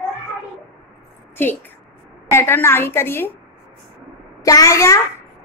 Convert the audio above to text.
ठीक, पैटर्न आगे करिए। क्या आएगा?